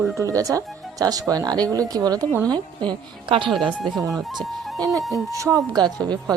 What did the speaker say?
ফুল টুল গাছ আর চাষ করে না। আর এগুলো কি বলতো, মনে হয় কাঁঠাল গাছ দেখে মনে হচ্ছে। এনে সব গাছ পাবে, ফল।